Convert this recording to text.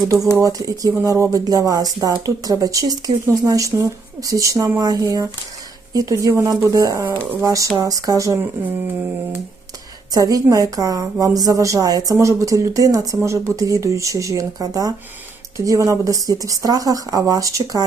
Водоворот, який вона робить для вас. Да, тут треба чистки однозначно, свічна магія. І тоді вона буде ваша, скажімо, ця відьма, яка вам заважає. Це може бути людина, це може бути відаюча жінка. Да? Тоді вона буде сидіти в страхах, а вас чекає.